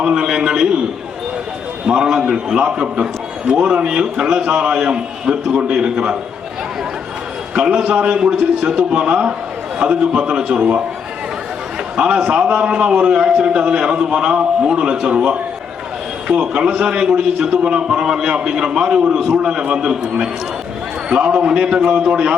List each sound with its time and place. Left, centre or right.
0.0 s a man's voice: centre
1.9 s a man's voice: centre
7.5 s a man's voice: centre
11.9 s a man's voice: centre